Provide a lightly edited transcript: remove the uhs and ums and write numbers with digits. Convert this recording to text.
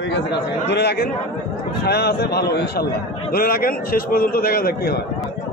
ধরে রাখেন, ছায়া আছে ভালো ইনশাল্লাহ, ধরে রাখেন, শেষ পর্যন্ত দেখা যাক কি হয়।